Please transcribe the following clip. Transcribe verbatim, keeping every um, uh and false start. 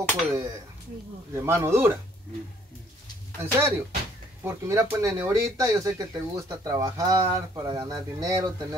Poco de, de mano dura. En serio. Porque mira, pues nene, ahorita yo sé que te gusta trabajar para ganar dinero, tener